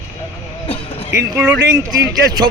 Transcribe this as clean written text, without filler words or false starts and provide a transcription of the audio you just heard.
Including তিনটে।